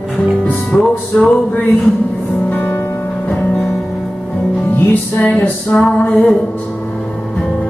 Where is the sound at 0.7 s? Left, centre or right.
Left.